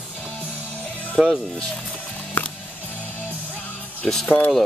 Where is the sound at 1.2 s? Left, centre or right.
Centre.